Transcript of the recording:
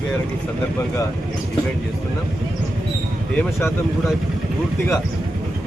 చేయాలని సందర్భంగా మేము డిమాండ్ చేస్తున్నాం. తేమ శాతం కూడా పూర్తిగా.